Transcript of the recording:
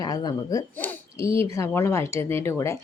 അത് നമുക്ക് ഈ സവോള വഴറ്റുന്നതിന്റെ കൂടെ.